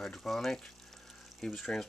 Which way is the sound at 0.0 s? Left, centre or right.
Centre.